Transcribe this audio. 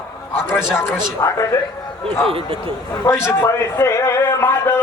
1100, 1100. 1100. हा. पैसे दे. पैसे माझं.